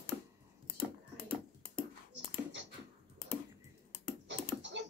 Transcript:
Чекай.